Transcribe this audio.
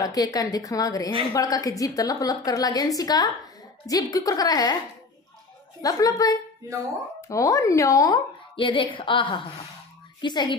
Cake कान दिखण लाग रहे हैं। बाळकां की जीभ तो लप लप करण लागे। अंशिका, जीभ क्यूकर करा है? लप लप। नो। Oh no. ये देख, आहा हा, किसे की।